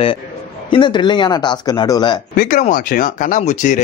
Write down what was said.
இந்த த்ரில்லிங்கான டாஸ்க்கு நடுவில் விக்ரம் அக்ஷயும் கண்ணாம்பூச்சி.